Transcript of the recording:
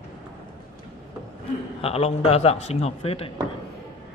Hạ Long đa dạng sinh học phết đấy.